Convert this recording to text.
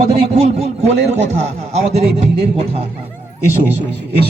আমাদের এই কোলের কথা, আমাদের এই বিলের কথা। এসো এসো।